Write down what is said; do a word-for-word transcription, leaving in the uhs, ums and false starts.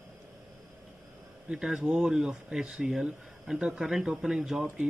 It has overview of H C L, and the current opening job is.